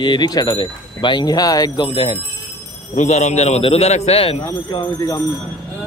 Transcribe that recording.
এই রিক্সাটারে বাইঙ্গা একদম দেখেন রোজা রমজানের মধ্যে রোজা রাখছেন?